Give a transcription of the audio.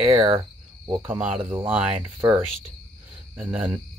Air will come out of the line first, and then